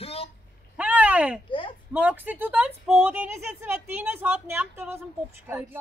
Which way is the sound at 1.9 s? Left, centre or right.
Centre.